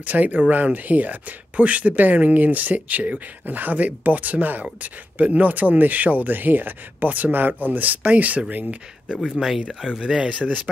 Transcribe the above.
Rotate around here, push the bearing in situ and have it bottom out, but not on this shoulder here, bottom out on the spacer ring that we've made over there. So the